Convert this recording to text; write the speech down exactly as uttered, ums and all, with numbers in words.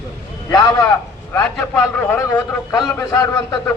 ಯಾವ ರಾಜ್ಯಪಾಲರು ಹೊರಗೆ ಹೋದ್ರು ಕಲ್ಲು ಬಿಸಾಡುವಂಥದ್ದು.